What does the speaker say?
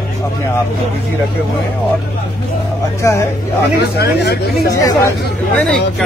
अपने आप को बिजी रखे हुए हैं और अच्छा है। नहीं।